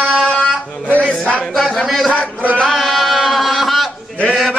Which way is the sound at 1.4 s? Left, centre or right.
Centre.